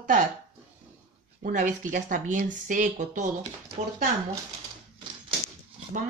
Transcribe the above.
Una vez que ya está bien seco todo, cortamos. Vamos.